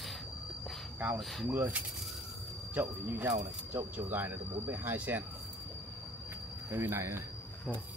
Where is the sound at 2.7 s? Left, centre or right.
Right.